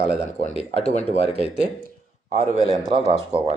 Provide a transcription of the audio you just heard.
కాలేదనుకోండి, అటువంటి వారికైతే 6000 యంత్రాలు రాసుకోవాలి.